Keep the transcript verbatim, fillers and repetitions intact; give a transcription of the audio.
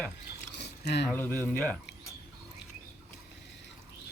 হ্যাঁ। আলু বেগুন দিয়া।